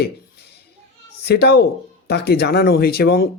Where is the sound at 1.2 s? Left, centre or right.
Left.